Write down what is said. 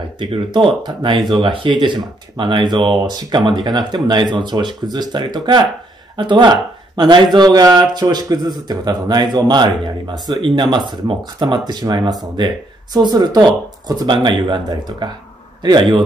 入ってくると、内臓が冷えてしまって、内臓疾患までいかなくても内臓の調子崩したりとか、あとは、内臓が調子崩すってことは、その内臓周りにありますインナーマッスルも固まってしまいますので、そうすると骨盤が歪んだりとか、あるいは腰